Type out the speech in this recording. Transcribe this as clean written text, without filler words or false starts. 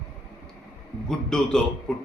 గుడ్డుతో.